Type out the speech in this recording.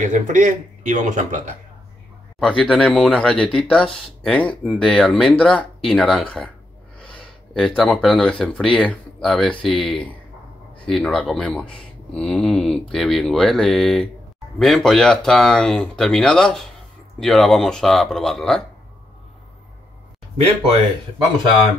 Que se enfríe y vamos a emplatar. Aquí tenemos unas galletitas, ¿eh?, de almendra y naranja. Estamos esperando que se enfríe, a ver si nos la comemos. Qué bien huele. Bien, pues ya están terminadas y ahora vamos a probarlas. Bien, pues vamos a